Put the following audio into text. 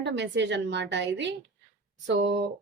Message అన్నమాట ఇది. So.